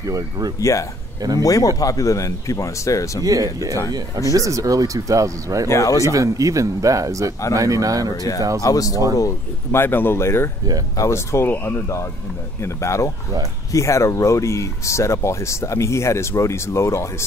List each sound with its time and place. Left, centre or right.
0.6 s speech: left
3.3 s speech: right
5.7 s speech: left
6.0 s speech: right
8.6 s speech: left
9.7 s speech: left
12.6 s speech: left